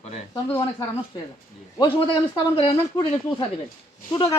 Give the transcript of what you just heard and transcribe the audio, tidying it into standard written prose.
তখন কিন্তু অনেক সারা নষ্ট হয়ে যায়। ওই সময় থেকে আপনি স্থাপন করে আনবেন, খুঁটিটা একটু উঠা দেবেন ছোটো।